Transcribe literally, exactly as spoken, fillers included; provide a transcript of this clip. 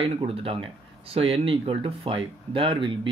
கொடுத்துட்டாங்க. So n equal to five. There will be.